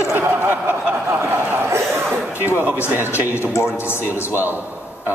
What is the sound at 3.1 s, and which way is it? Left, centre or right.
A man's voice, left.